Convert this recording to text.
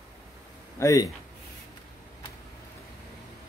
Aí.